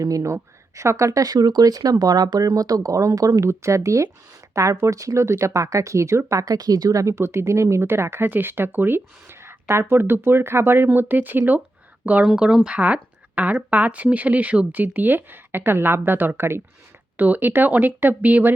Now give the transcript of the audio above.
Menu. সকালটা শুরু করেছিলাম বরাবরের মতো গরম গরম দুধ চা দিয়ে। তারপর ছিল দুইটা পাকা খেজুর। পাকা খেজুর আমি প্রতিদিনের মেনুতে রাখার চেষ্টা করি। তারপর দুপুরের খাবারের মধ্যে ছিল গরম গরম ভাত আর পাঁচ মিশালি সবজি দিয়ে একটা লাবড়া তরকারি। তো এটা অনেকটা বিয়েবাড়ির।